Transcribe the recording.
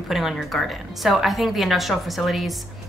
Putting on your garden. So I think the industrial facilities